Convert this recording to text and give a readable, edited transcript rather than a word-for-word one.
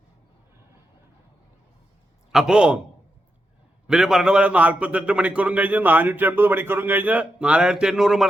അപ്പോ ഇവര് പറഞ്ഞ പോലെ 48 മണിക്കൂറും കഴിഞ്ഞ് 480 മണിക്കൂറും കഴിഞ്ഞ് 4800.